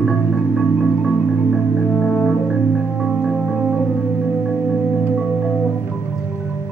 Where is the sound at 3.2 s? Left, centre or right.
Centre.